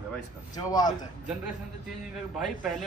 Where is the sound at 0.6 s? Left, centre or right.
Centre.